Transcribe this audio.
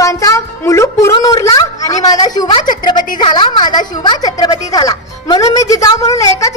मुलूक पुरून उरला आणि माझा शिवबा छत्रपती झाला, माझा शिवबा छत्रपती झाला. म्हणून मी जिजाऊ म्हणून एकच.